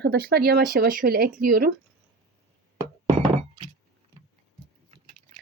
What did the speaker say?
Arkadaşlar yavaş yavaş şöyle ekliyorum.